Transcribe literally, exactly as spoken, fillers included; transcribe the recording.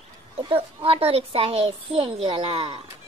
ये तो auto rickshaw है, सीएनजी वाला।